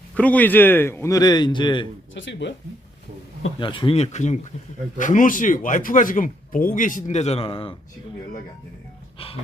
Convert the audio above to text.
그리고 이제 오늘의 이제 자식이 뭐야? 야, 조용히 해. 그냥 근호 씨 와이프가 지금 보고 계신데잖아. 지금 연락이 안 되네요.